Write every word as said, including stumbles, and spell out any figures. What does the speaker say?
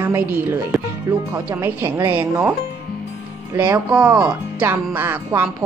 ไม่ดีเลย ลูกเขาจะไม่แข็งแรงเนาะ แล้วก็จำความพ